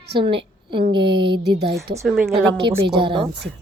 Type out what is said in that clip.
ಸುಮ್ಮನೆ ಹಿಂಗೆ ಇದ್ದಿದ್ದಾಯಿತು. ಸ್ವಿಮ್ಮಿಂಗ್ ಎಲ್ಲ ಅದಕ್ಕೆ ಬೇಜಾರು ಅನಿಸಿತ್ತು.